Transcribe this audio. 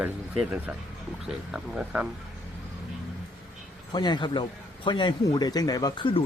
เทศจังซั่น ปลุกเสกคำคำ พ่อใหญ่ครับ แล้วพ่อใหญ่ฮู้ได้จั่งใดว่าคือดู